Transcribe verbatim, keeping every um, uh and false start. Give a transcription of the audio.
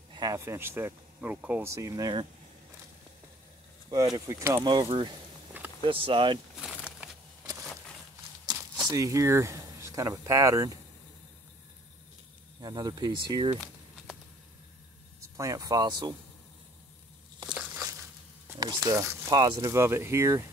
Half inch thick little coal seam there. But if we come over this side, see here, it's kind of a pattern. Got another piece here. It's plant fossil. There's the positive of it here.